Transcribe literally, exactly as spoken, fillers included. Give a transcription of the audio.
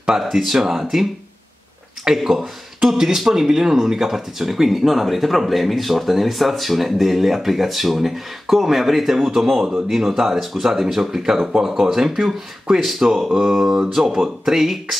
Partizionati. Ecco, tutti disponibili in un'unica partizione, quindi non avrete problemi di sorta nell'installazione delle applicazioni. Come avrete avuto modo di notare, scusatemi se ho cliccato qualcosa in più, questo eh, Zopo tre X.